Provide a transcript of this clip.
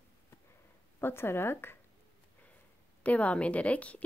batarak devam ederek.